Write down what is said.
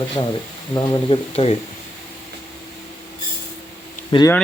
മതി, ഇതാകുമ്പോൾ എനിക്ക് തികയും. ബിരിയാണി.